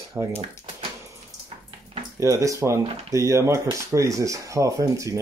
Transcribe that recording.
Hang on. Yeah, this one, the MicroSqueeze is half empty